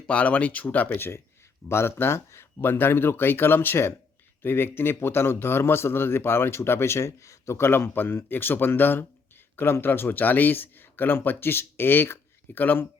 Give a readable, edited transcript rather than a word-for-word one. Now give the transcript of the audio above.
પાળવાની છૂટ આપે છે? ભારતના બંધારણ મિત્રો કઈ કલમ છે તો એ વ્યક્તિને પોતાનો ધર્મ સ્વતંત્ર રીતે પાળવાની છૂટ આપે છે? તો કલમ 115, કલમ 340, કલમ 25(1), કલમ.